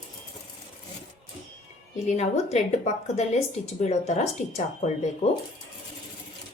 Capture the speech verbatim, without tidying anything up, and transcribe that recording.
ಇಲ್ಲಿ ನಾವು ಥ್ರೆಡ್ ಪಕ್ಕದಲ್ಲೇ ಸ್ಟಿಚ್ ಬೀಳೋ ಥರ ಸ್ಟಿಚ್ ಹಾಕ್ಕೊಳ್ಬೇಕು.